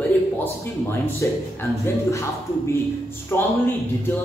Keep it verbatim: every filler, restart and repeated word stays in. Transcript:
Very positive mindset, and then you have to be strongly determined.